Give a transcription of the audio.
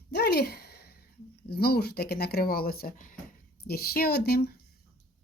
Далі знову ж таки накривалося ще одним.